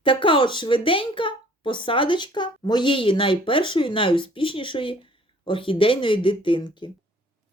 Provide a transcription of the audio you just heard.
Така от швиденька посадочка моєї найпершої, найуспішнішої орхідейної дитинки.